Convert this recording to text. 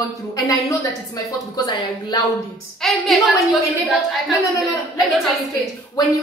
Through, and I know that it's my fault because I allowed it. You know Hey, me, I can't when you enable go through that. I can't No. Let me tell you, Paige. When you